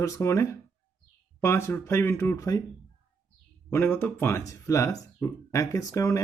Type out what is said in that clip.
Whole square মানে 5, root five into root five মানে কত? 5, প্লাস এক স্কোয়ার মানে।